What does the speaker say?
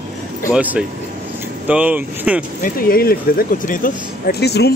बहुत सही। तो नहीं तो यही लिख देते, कुछ नहीं तो at least room.